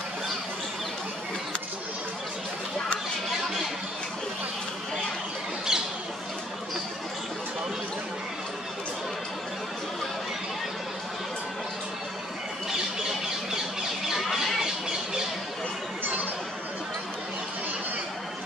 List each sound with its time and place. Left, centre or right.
5.7 s squawk: centre
14.0 s squawk: centre